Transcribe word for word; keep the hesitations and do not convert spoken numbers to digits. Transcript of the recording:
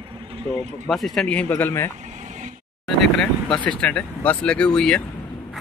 तो bus stand यहीं बगल में है, देख रहे हैं बस स्टैंड है, बस लगी हुई है।